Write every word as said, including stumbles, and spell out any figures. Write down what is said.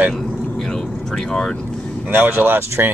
You know, pretty hard. And that was your last training.